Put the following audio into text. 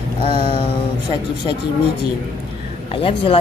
Всякие-всякие мидии. А я взяла.